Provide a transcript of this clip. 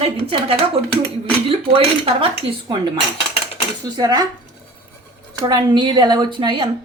దించాను కదా, కొంచెం విజిల్ పోయిన తర్వాత తీసుకోండి మనం. ఇది చూసారా, చూడండి నీళ్ళు ఎలా వచ్చినాయి.